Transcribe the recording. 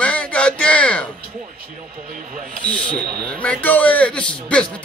Man. Goddamn. Torch, you don't believe right here. Shit, man. Man, go ahead. This is business.